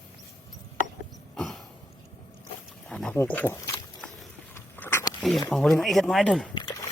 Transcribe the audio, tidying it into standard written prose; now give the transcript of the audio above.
Wala na akong kuko. Hirap ang huli ng igat, mga idol.